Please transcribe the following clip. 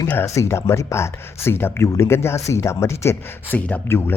งหา4ดับมาที่ 8 4 ดับอยู่ 1 กันยา4ดับมาที่ 7 4 ดับอยู่